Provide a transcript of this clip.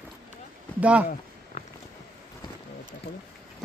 Da. Acolo?